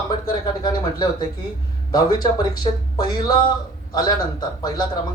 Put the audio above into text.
आंबेडकर एका ठिकाणी म्हटले होते की 10वीच्या परीक्षेत पहिला आल्यानंतर, पहिला क्रमांक.